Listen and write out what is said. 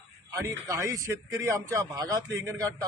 आणि काही शेतकरी आमच्या भागातले हिंगणघाट.